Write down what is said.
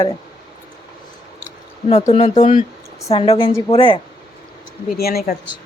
নতুন নতুন স্যান্ডো গেঞ্জি পরে বিরিয়ানি খাচ্ছে।